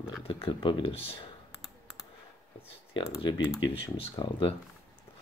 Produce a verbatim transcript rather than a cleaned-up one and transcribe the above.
Bunları da kırpabiliriz. Evet, yalnızca bir girişimiz kaldı.